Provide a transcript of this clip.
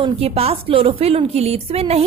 उनके पास क्लोरोफिल उनकी लीव्स में नहीं।